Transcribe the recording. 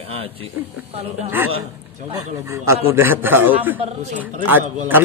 Aci. Kalau udah Gua. Coba kalau gua. Aku udah tahu. Samperin. Karena